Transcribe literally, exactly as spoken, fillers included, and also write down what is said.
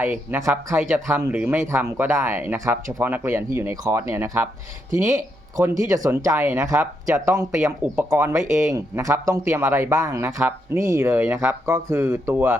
นะครับ ใครจะทำหรือไม่ทำก็ได้นะครับ เฉพาะนักเรียนที่อยู่ในคอร์สเนี่ยนะครับ ทีนี้คนที่จะสนใจนะครับ จะต้องเตรียมอุปกรณ์ไว้เองนะครับ ต้องเตรียมอะไรบ้างนะครับ นี่เลยนะครับก็คือตัว